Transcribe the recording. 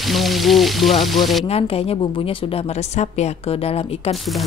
Nunggu dua gorengan kayaknya bumbunya sudah meresap ya ke dalam ikan, sudah.